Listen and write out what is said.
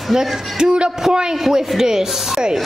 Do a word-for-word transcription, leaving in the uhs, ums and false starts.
Let's do the prank with this. Okay.